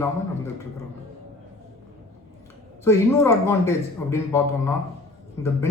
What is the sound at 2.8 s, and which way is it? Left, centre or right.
Speech, centre.